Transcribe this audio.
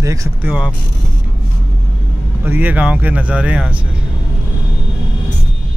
देख सकते हो आप। और ये गांव के नज़ारे यहाँ से।